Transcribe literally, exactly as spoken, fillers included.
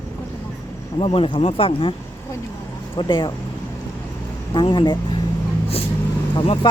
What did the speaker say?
เขามาเบิ่งแล้วเขามาฟังฮะ กดแล้ว นั่งหันแหละ เขามาฟัง.